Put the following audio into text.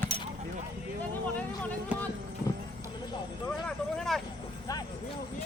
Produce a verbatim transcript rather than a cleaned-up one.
เล่นให้หมดเล่นให้หมดเล่นให้หมด ตัวให้หน่อยตัวให้หน่อย ได้